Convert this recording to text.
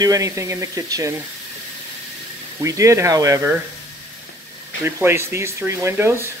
Do anything in the kitchen. We did, however, replace these three windows.